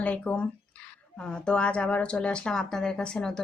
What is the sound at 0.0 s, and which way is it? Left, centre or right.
Speech, left.